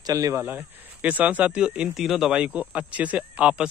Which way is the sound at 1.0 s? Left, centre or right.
Right.